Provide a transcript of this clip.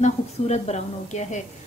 खूबसूरत ब्राउन हो गया है।